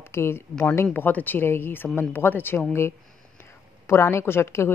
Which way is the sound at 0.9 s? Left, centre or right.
Left.